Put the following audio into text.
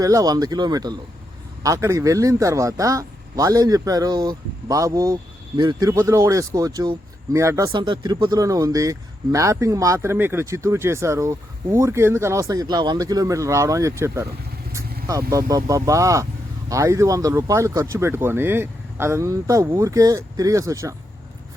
వెళ్ళా 100 కిలోమీటర్లు. అక్కడికి వెళ్ళిన తర్వాత వాళ్ళు ఏం చెప్పారు, బాబు మీరు తిరుపతిలో కూడా వేసుకోవచ్చు, మీ అడ్రస్ అంతా తిరుపతిలోనే ఉంది, మ్యాపింగ్ మాత్రమే ఇక్కడ చిత్తూరు చేశారు, ఊరికి ఎందుకు అనవసరం ఇట్లా 100 కిలోమీటర్లు రావడం అని చెప్పారు. అబ్బబ్బబ్బబ్బా, 500 రూపాయలు ఖర్చు పెట్టుకొని అదంతా ఊరికే తిరిగేసి వచ్చాం.